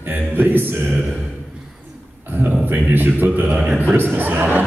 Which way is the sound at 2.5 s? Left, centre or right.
Right.